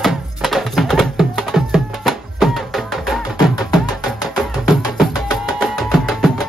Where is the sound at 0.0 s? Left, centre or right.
Centre.